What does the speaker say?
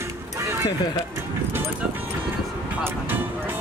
What's up? Is it just hot honey?